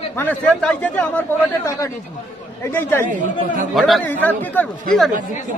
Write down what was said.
মানে সে চাইছে যে আমার পকেটে টাকা ঢুকুক, এটাই চাইছে। এবারে হিসাব কি করবো, কি করবো?